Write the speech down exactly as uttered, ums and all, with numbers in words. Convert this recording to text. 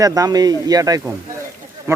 দাম এই ইয়াটাই কম।